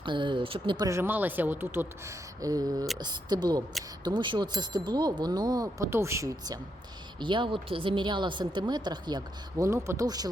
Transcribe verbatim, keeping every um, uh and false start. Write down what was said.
Е, Щоб не пережималося отут от, е, стебло. Тому що оце стебло, воно потовщується. Я от заміряла в сантиметрах, як воно потовщило.